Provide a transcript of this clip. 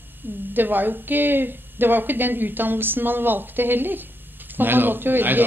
Det var jo ikke den utdannelsen man valgte heller. For man måtte jo velge.